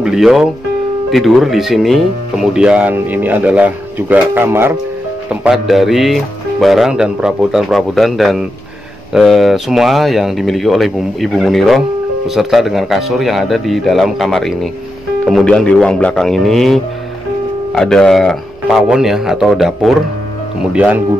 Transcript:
Beliau tidur di sini. Kemudian ini adalah juga kamar tempat dari barang dan perabotan-perabotan dan semua yang dimiliki oleh Ibu Muniroh beserta dengan kasur yang ada di dalam kamar ini. Kemudian di ruang belakang ini ada pawon ya atau dapur, kemudian.